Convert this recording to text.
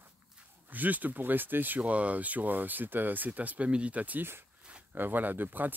Juste pour rester sur cet aspect méditatif, voilà, de pratiquer.